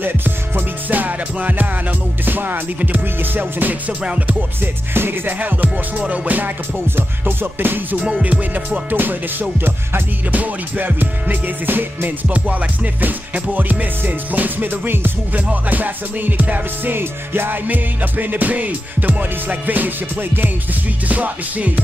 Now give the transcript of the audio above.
Lips from each side, a blind eye, unload the spine, leaving debris of shells and dicks around the corpses. Niggas that held the boss slaughter when I composer. Those up the diesel motor when the fucked over the shoulder. I need a body buried. Niggas is hitmen, but while like sniffins and body missings. Blowing smithereens, smooth and hard like Vaseline and kerosene. Yeah, I mean, up in the beam. The money's like Vegas, you play games, the street's a slot machine.